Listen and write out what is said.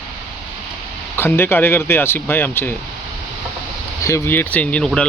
खंदे कार्यकर्ते आसिफभाई आमचे हे V8चे इंजिन उघडायला.